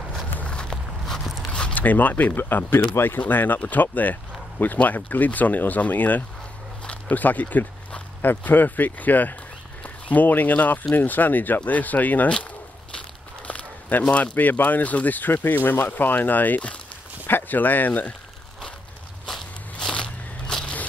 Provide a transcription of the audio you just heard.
There might be a bit of vacant land up the top there, which might have glids on it or something, you know. Looks like it could have perfect morning and afternoon sunnage up there, so, you know, that might be a bonus of this trip here. We might find a patch of land that